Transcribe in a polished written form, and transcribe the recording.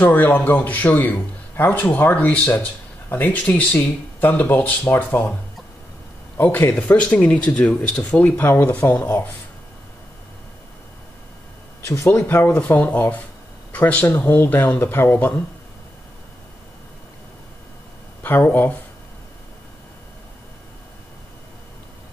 Tutorial I'm going to show you how to hard reset an HTC Thunderbolt smartphone. Okay, the first thing you need to do is to fully power the phone off. To fully power the phone off, press and hold down the power button. Power off.